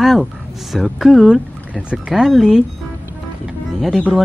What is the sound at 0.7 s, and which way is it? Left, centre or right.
Speech, centre.